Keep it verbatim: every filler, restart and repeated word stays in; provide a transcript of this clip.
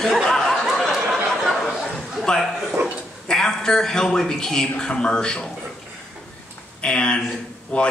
Uh, but after Hellboy became commercial, and while